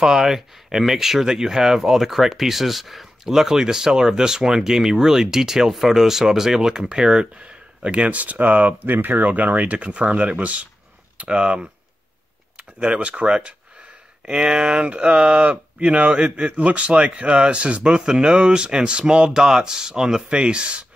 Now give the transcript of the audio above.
And make sure that you have all the correct pieces. Luckily, the seller of this one gave me really detailed photos, so I was able to compare it against the Imperial Gunnery to confirm that it was correct. And, you know, it looks like it says both the nose and small dots on the face.